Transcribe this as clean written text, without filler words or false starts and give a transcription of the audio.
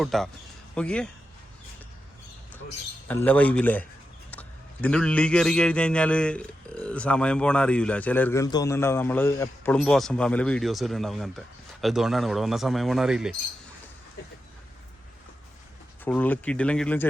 കേട്ടാ. നോക്കിയേ, നല്ല വൈബില്ലേ? ഇതിന്റെ ഉള്ളിൽ കയറി കഴിഞ്ഞ് കഴിഞ്ഞാൽ സമയം പോണ അറിയൂല. ചിലർക്ക് തോന്നുന്നുണ്ടാവും നമ്മൾ എപ്പോഴും ബോസം ഫാമിലെ വീഡിയോസ് ഇടുന്നുണ്ടാവും അങ്ങനത്തെ. അതുകൊണ്ടാണ് ഇവിടെ വന്ന സമയം പോണ അറിയില്ലേ. ഫുള്ള് കിടിലം കിടിലം.